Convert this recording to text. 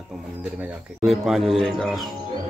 तो मंदिर में जाके 5 बजे का।